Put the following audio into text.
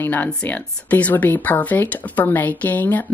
These would be perfect for making